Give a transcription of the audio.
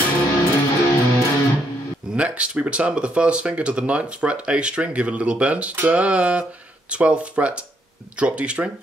Next, we return with the first finger to the 9th fret A string, give it a little bend. Da. 12th fret drop D string.